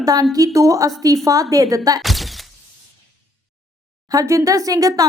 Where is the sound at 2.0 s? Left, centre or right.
Centre.